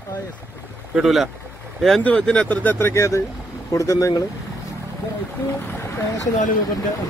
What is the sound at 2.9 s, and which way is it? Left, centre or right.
Speech, left.